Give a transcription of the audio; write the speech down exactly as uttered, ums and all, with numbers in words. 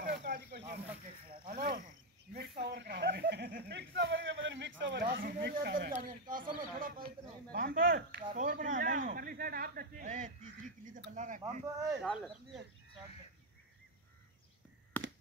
Hello, mix over करा। Mix over में पता नहीं, mix over. Mix over. Kasam थोड़ा पाइप नहीं। बंब स्कोर बना नहीं। परली साइड आप डच्ची। ए तीसरी किली ते बल्ला रख। बंब ए। चल। परली साइड।